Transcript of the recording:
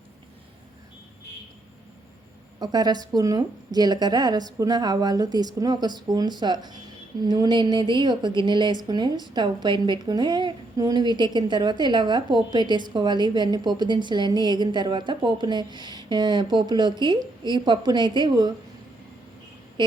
ఒక అర స్పూను జీలకర్ర, అర స్పూను ఆవాలు తీసుకుని ఒక స్పూన్ నూనె అనేది ఒక గిన్నెలో వేసుకుని స్టవ్ పైన పెట్టుకుని నూనె వీటెక్కిన తర్వాత ఇలాగా పోపు పెట్టేసుకోవాలి. ఇవన్నీ పోపు దినుసులు అన్నీ వేగిన తర్వాత పోపులోకి ఈ పప్పునైతే.